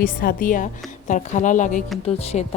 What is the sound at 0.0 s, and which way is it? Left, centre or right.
A woman's voice, left.